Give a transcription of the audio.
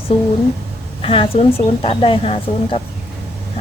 0 500 ตัดได้50กับ